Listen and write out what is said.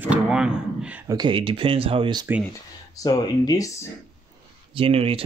51. Okay, it depends how you spin it. So in this generator.